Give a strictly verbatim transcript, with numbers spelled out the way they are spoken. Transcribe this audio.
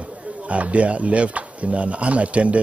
Are there left in an unattended.